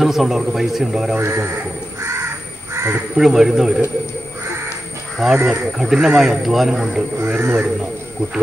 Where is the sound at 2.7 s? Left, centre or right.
Right.